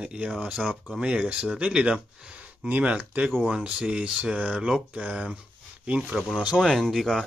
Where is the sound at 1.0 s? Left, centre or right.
Right.